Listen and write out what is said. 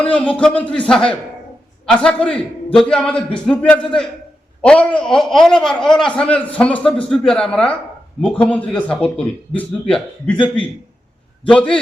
মাননীয় মুখ্যমন্ত্রী সাহেব, আশা করি যদি আমাদের বিষ্ণুপ্রিয়ার যদি all over all আসামের সমস্ত বিষ্ণুপ্রিয়ারা আমরা মুখ্যমন্ত্রীকে সাপোর্ট করি, বিষ্ণুপ্রিয়া বিজেপি যদি।